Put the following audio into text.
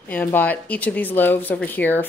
And bought each of these loaves over here.